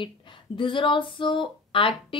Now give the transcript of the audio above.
These are also active.